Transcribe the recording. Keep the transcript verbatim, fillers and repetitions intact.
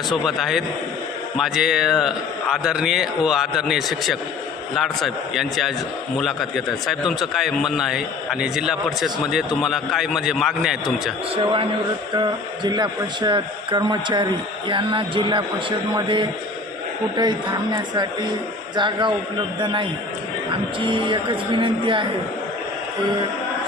सोबत आहेत माझे अ, आदरणीय व आदरणीय शिक्षक लाडसाहेब यांची आज मुलाखत घेत आहेत. साहेब, तुमचं काय म्हणणं आहे आणि जिल्हा परिषदमध्ये तुम्हाला काय म्हणजे मागण्या आहेत तुमच्या? सेवानिवृत्त जिल्हा परिषद कर्मचारी यांना जिल्हा परिषदमध्ये कुठेही थांबण्यासाठी जागा उपलब्ध नाही. आमची एकच विनंती आहे की.